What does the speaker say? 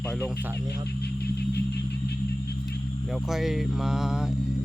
ปล่อยลงสระนี้ครับ เดี๋ยวค่อยมา